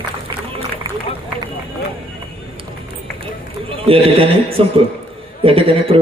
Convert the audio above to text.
या ठिकाणी संपलं. या ठिकाणी.